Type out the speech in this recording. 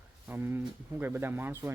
આમ શું કે બધા માણસો.